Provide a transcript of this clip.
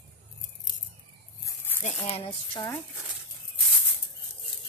The anise chart.